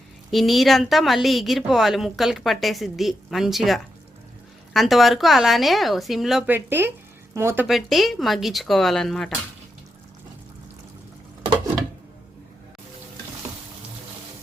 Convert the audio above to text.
ఈ నీరంతా మళ్ళీ ఎగిరిపోవాలి, ముక్కలకి పట్టేసిద్ది మంచిగా. అంతవరకు అలానే సిమ్లో పెట్టి మూత పెట్టి మగ్గించుకోవాలన్నమాట.